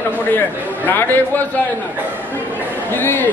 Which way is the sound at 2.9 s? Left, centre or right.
Left.